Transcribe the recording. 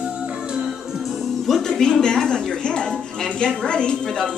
Put the beanbag on your head and get ready for the